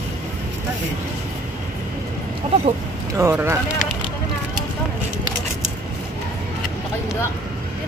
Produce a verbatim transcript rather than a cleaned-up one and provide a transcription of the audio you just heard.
Apa, Bu? Ora.